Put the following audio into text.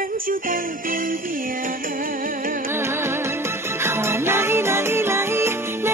就斗阵行。来来来。